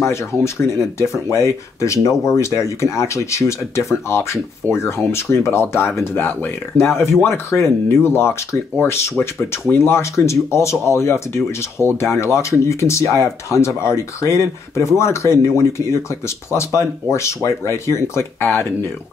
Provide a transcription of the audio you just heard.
Your home screen in a different way, there's no worries there. You can actually choose a different option for your home screen, but I'll dive into that later. Now, if you want to create a new lock screen or switch between lock screens, you also, all you have to do is just hold down your lock screen. You can see I have tons I've already created, but if we want to create a new one, you can either click this plus button or swipe right here and click add new.